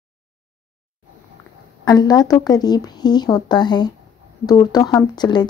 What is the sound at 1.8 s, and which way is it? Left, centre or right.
Speech, centre.